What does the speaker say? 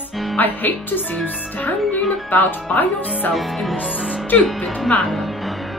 I hate to see you standing about by yourself in this stupid manner.